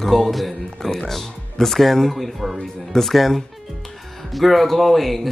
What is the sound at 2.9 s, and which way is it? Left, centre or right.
Speech, centre.